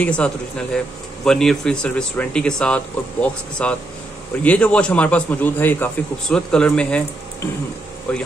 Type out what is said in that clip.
के साथ ओरिजिनल है, 1 year free service warranty के साथ और बॉक्स के साथ। और ये जो वॉच हमारे पास मौजूद है ये काफ़ी खूबसूरत कलर में है और।